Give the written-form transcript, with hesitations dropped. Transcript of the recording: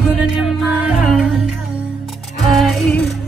그러지 마라.